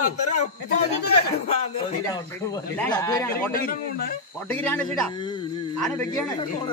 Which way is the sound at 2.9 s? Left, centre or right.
Centre.